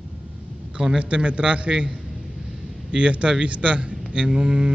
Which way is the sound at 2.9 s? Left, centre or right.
Right.